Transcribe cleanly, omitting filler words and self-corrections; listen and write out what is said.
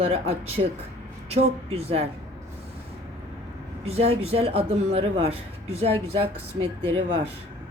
Açık. Çok güzel. Güzel güzel adımları var. Güzel güzel kısmetleri var.